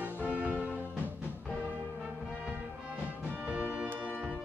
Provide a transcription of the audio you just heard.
(no speech)